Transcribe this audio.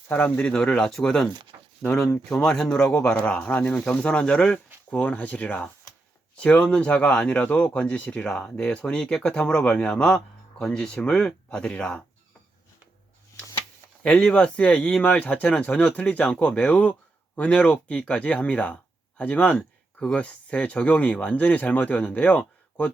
사람들이 너를 낮추거든 너는 교만했노라고 말하라. 하나님은 겸손한 자를 구원하시리라. 죄 없는 자가 아니라도 건지시리라. 내 손이 깨끗함으로 말미암아 건지심을 받으리라. 엘리바스의 이 말 자체는 전혀 틀리지 않고 매우 은혜롭기까지 합니다. 하지만 그것의 적용이 완전히 잘못되었는데요. 곧